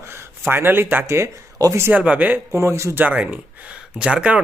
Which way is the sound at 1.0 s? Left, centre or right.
Right.